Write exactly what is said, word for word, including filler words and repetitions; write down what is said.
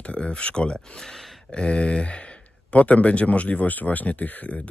W szkole. Potem będzie możliwość właśnie tych.